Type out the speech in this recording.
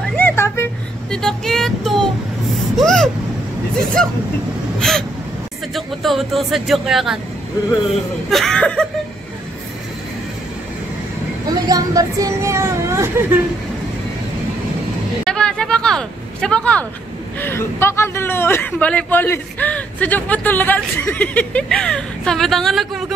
Ini tapi tidak gitu. Sejuk. Sejuk, betul-betul sejuk ya kan. Ambil gambar sini. Siapa call? Siapa call? Kau call dulu balai polis. Sejuk betul dekat sini. Sampai tangan aku.